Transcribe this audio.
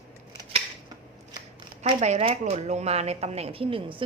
ไพ่ใบแรกหล่นลงมาในตำแหน่งที่1ซึ